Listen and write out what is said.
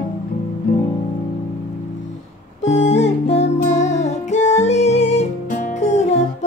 Pertama kali ku dapat.